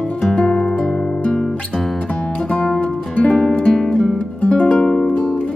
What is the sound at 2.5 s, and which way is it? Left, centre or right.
Music, centre.